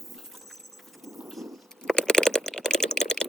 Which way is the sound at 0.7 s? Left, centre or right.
Centre.